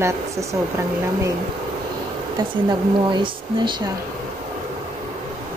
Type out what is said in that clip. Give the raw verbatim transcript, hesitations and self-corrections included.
Sa sobrang lamig. Kasi nag-moist na siya.